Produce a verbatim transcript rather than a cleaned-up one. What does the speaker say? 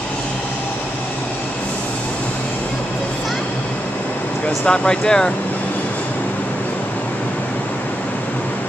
It's gonna stop right there.